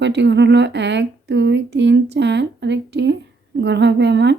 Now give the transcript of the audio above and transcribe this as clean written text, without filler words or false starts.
কয়টি ঘর হলো? 1 2 3 4, আরেকটি ঘর হবে আমার।